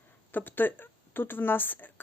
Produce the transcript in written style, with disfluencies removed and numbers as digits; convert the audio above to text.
Тобто тут в нас.